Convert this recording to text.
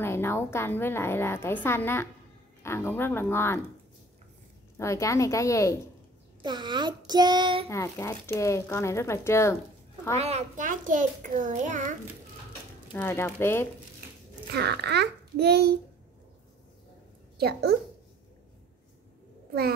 Này nấu canh với lại là cải xanh á, ăn cũng rất là ngon. Rồi cá này cá gì? Cá trê. À, cá trê, con này rất là trơn. Không phải là cá trê cười hả? Rồi đọc tiếp. Thỏ ghi chữ. Và.